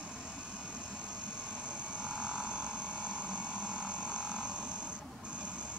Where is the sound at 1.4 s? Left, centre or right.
Centre.